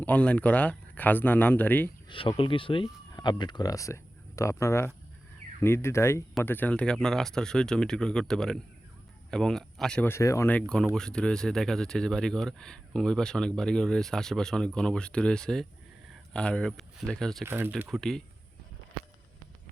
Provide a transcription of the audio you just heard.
Online করা, খাজনা নামজারি সকল কিছুই আপডেট করা আছে। তো আপনারা নির্দ্বিধায় আমাদের চ্যানেল থেকে আপনারা আস্থার সহিত জমিটি ক্রয় করতে পারেন। এবং আশেপাশে অনেক ঘনবসতি রয়েছে, দেখা যাচ্ছে যে বাড়িঘর, এবং ওই পাশে অনেক বাড়িঘর রয়েছে, আশেপাশে অনেক ঘনবসতি রয়েছে। আর দেখা যাচ্ছে কারেন্টের খুঁটি।